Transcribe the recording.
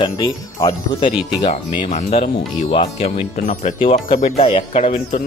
తండ్రి, అద్భుత రీతిగా మేమందరము ఈ వాక్యం వింటున్న ప్రతి ఒక్క బిడ్డ ఎక్కడ వింటున్నా.